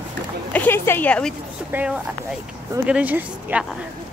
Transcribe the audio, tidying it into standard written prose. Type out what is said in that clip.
Okay, so yeah, we did the rail and like we're gonna just, yeah.